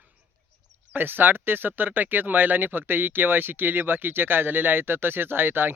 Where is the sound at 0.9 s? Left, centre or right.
Right.